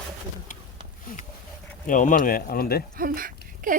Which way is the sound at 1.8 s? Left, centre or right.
Left.